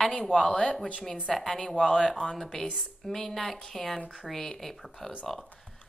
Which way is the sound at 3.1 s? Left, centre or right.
Centre.